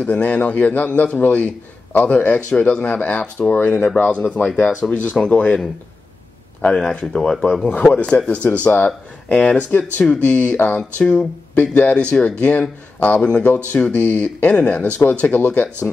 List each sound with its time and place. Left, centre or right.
0.0 s speech: left
4.8 s speech: left
5.2 s speech: left
6.6 s speech: centre
7.9 s speech: left